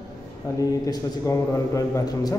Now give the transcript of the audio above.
अनि त्यसपछि commode one toilet bathroom छ।